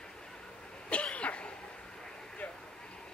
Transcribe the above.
Yeah.